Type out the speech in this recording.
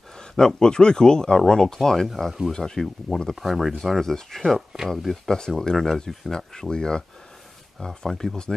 Now, what's really cool, Ronald Klein, who was actually one of the primary designers of this chip, the best thing about the internet is you can actually find people's names.